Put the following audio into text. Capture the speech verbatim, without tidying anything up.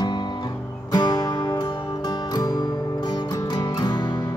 (no speech)